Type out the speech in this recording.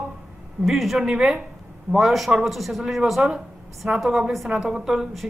20 জন নিবে। বয়স সর্বোচ্চ 46 বছর, স্নাতক অবলিক স্নাতকোত্তর।